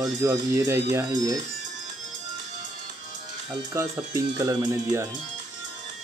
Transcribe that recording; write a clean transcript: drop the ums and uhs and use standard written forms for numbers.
और जो अब ये रह गया है, ये हल्का सा पिंक कलर मैंने दिया है।